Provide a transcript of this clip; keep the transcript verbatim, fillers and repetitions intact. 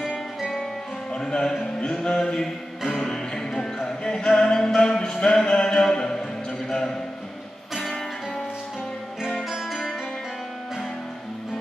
어느 날 음악이 우리를 행복하게 하는 밤 두 시간 다녀간 흔적이 남을 뿐.